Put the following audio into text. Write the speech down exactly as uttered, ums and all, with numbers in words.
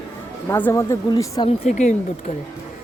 মাঝে মাঝে গুলিস্তান থেকে ইম্পোর্ট করে।